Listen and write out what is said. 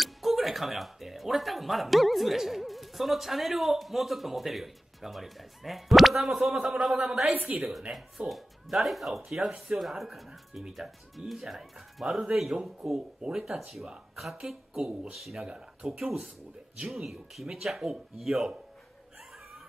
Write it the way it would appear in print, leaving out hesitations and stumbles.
1個ぐらいカメラあって、俺多分まだ3つぐらいしかない。そのチャンネルをもうちょっと持てるように頑張りたいですね。翼さんも相馬さんもラボさんも大好きということでね。そう。誰かを嫌う必要があるかな。君たち、いいじゃないか。まるで四皇、俺たちはかけっこをしながら徒競走で順位を決めちゃおう。よ。